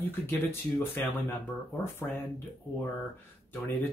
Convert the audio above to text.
You could give it to a family member or a friend, or donate it.